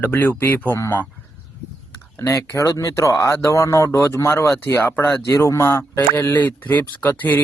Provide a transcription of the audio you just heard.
WP ફોર્મમાં. અને ખેડૂત મિત્રો, આ દવાનો ડોઝ મારવાથી આપણા જીરુમાં રહેલી થ્રિપ્સ, કથીરી.